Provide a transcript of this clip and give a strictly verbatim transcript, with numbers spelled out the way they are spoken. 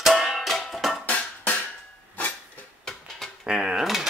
And